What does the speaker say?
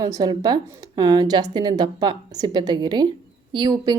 ಒಂದು ಸ್ವಲ್ಪ ಜಾಸ್ತಿನೇ ದಪ್ಪ ಸಿಪ್ಪೆ ತೆಗೀರಿ. ಈ ಉಪ್ಪಿನ.